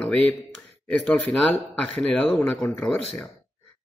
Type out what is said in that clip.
VIP. Esto al final ha generado una controversia.